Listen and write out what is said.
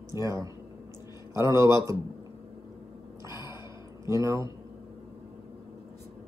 Yeah. I don't know about the, you know.